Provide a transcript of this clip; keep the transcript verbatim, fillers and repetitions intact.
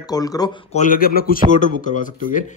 Call करो, call करके अपना कुछ भी ऑर्डर बुक करवा सकते हो।